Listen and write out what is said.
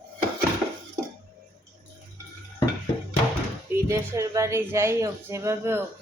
বিদেশের বাড়ি যাই হোক, যেভাবে হোক।